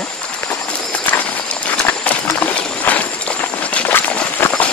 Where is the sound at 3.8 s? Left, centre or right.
Left.